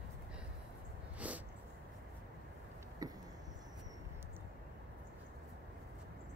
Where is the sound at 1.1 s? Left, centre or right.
Centre.